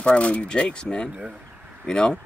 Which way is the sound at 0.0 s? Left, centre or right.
Left.